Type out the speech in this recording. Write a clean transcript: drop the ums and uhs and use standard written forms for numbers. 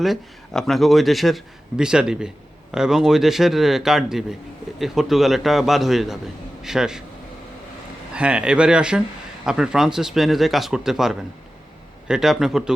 আপনাকে ওই দেশের ভিসা দিবে এবং ওই দেশের কার্ড দিবে, পর্তুগালেরটা বাদ হয়ে যাবে, শেষ। হ্যাঁ, এবারে আসেন, আপনি ফ্রান্স স্পেনে যে কাজ করতে পারবেন, এটা আপনি।